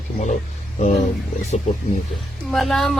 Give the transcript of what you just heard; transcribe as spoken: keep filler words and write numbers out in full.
तुम्हाला सपोर्ट मिळतो? मला.